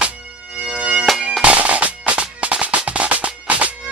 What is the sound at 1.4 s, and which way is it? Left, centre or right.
Music, right.